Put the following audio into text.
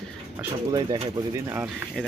আর সবগুলোই দেখাই প্রতিদিন। আর এই।